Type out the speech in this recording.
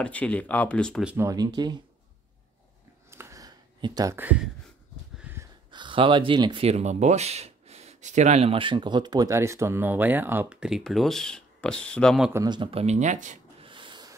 Arçelik A++ новенький. Итак, холодильник фирмы Bosch. Стиральная машинка Hotpoint Ariston новая, A3+. Посудомойку нужно поменять.